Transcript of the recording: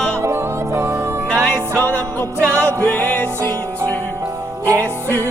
나의 선한 목자 되신 주 예수.